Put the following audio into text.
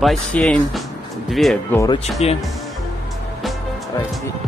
Бассейн, две горочки.